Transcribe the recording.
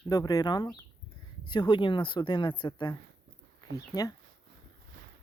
Добрий ранок. Сьогодні у нас 11 квітня.